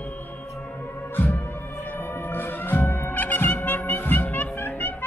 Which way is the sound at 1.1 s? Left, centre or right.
Left.